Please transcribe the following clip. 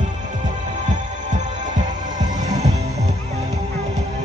(no speech)